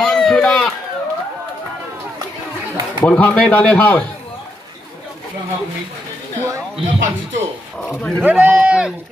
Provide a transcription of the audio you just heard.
Chuna. Bon·kame Daniel House.